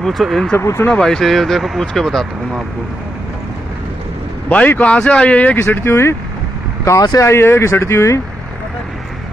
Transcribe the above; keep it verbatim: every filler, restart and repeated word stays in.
पूछो इनसे, पूछो ना भाई से, ये देखो पूछ के बताता हूँ मैं आपको। भाई कहाँ से आई है ये घिसटती हुई, कहाँ से आई है ये घिसटती हुई?